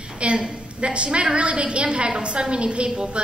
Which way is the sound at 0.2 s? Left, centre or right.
Right.